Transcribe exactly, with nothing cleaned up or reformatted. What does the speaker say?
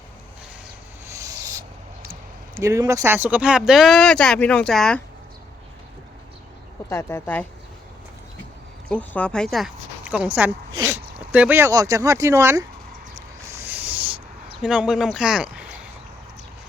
อย่าลืมรักษาสุขภาพเด้อจ้าพี่น้องจ้า โอ้ตายตายตาย โอ้ขออภัยจ้ากล่องสั่น เตือนไม่อยากออกจากฮอดที่นอน พี่น้องเบิ่งน้ำข้าง